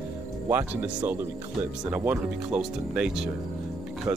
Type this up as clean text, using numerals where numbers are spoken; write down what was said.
Watching the solar eclipse, and I wanted to be close to nature because